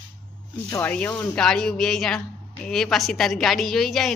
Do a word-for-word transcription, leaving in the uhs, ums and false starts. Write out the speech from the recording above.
ધોળિયું ને કાળિયું બે જણા. એ પાછી તારી ગાડી જોઈ જાય.